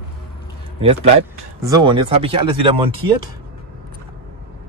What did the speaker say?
Und jetzt bleibt. So, und jetzt habe ich alles wieder montiert.